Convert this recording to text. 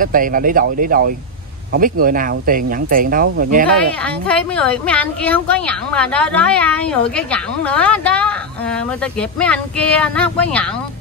Cái tiền là đi rồi, không biết người nào tiền nhận tiền đâu, rồi nghe nói khi mấy anh kia không có nhận mà đó nói ai người kia nhận nữa đó, mà ta kịp mấy anh kia nó không có nhận.